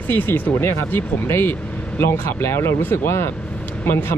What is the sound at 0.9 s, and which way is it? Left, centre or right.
Speech, left.